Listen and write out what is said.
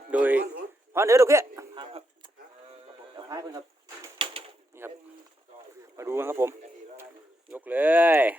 โดย พอเดี๋ยวลูกพี่ เดี๋ยวพายเพิ่นครับ นี่ครับ มาดูกันครับผม ยกเลย